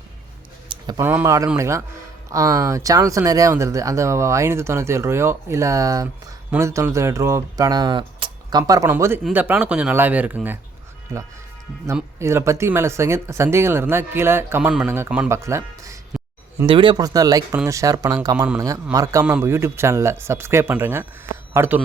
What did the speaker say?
எப்போனாலும் நம்ம ஆர்டர் பண்ணிக்கலாம். சேனல்ஸும் நிறையா வந்துடுது. அந்த 597 ரூபாயோ இல்லை 397 ரூபா பிளானை கம்பேர் பண்ணும்போது இந்த பிளான் கொஞ்சம் நல்லாவே இருக்குங்க. ஓகேங்களா? இதில் பற்றி மேலே சந்தேகங்கள் இருந்தால் கீழே கமெண்ட் பண்ணுங்கள், கமெண்ட் பாக்ஸில். இந்த வீடியோ பிடிச்சிருந்தா லைக் பண்ணுங்கள், ஷேர் பண்ணுங்கள், கமெண்ட் பண்ணுங்கள். மறக்காமல் நம்ம யூடியூப் சேனலில் சப்ஸ்கிரைப் பண்ணுறேங்க. அடுத்து ஒரு